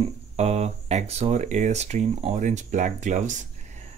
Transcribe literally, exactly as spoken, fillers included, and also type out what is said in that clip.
Uh, Axor Airstream orange black gloves.